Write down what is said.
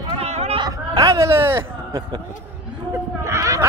¡Ándale!